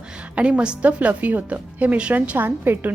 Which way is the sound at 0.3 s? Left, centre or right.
Centre.